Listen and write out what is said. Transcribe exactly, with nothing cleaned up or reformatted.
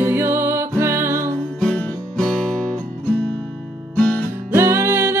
Your crown. Learning.